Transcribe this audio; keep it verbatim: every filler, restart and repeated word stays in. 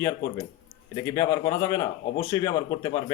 করবেন। এটা কি ব্যবহার করা যাবে না? অবশ্যই ব্যবহার করতে পারবেন।